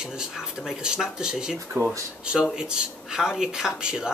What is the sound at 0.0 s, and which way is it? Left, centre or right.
Speech, centre.